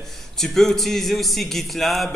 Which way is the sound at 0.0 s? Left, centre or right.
Centre.